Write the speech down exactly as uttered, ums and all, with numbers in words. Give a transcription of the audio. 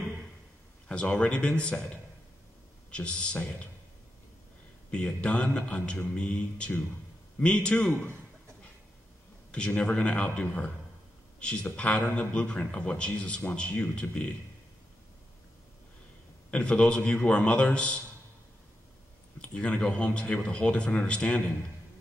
Has already been said. Just say it. Be it done unto me too. Me too. 'Cause you're never gonna outdo her. She's the pattern, the blueprint of what Jesus wants you to be. And for those of you who are mothers, you're gonna go home today with a whole different understanding.